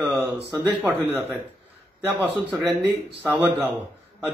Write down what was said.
संदेश पाठवले जात आहेत, त्यापासून सगळ्यांनी सावध राहावं.